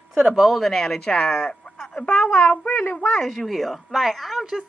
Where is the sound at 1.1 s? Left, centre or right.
Left.